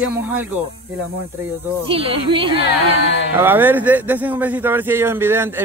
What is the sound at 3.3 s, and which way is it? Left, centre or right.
Speech, centre.